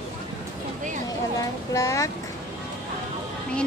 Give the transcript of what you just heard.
May alarm clock. May